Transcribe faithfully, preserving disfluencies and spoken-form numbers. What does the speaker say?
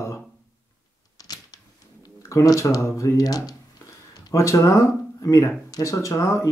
Con ocho dados, ya. ocho dados, mira, es ocho dados.